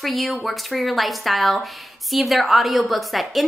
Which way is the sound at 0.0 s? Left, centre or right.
Centre.